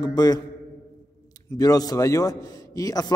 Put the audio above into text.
Бы берет свое и